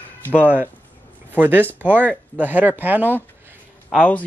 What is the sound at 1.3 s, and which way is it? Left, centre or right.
A man's voice, right.